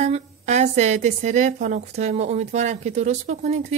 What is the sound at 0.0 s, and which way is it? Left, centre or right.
A woman's voice, right.